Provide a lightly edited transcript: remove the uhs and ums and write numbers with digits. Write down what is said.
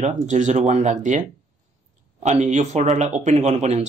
001 राखिदिएँ। अनि यो फोल्डरलाई ओपन गर्नुपर्ने हुन्छ।